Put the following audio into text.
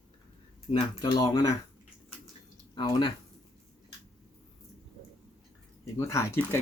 นะจะลองแล้วนะ เอานะ เห็นว่าถ่ายคลิป